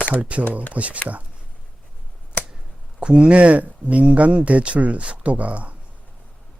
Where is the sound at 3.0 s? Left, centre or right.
Right.